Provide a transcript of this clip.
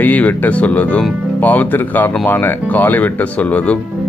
கையை வெட்ட சொல்வதும், பாவத்திற்கு காரணமான காலை வெட்ட சொல்வதும்.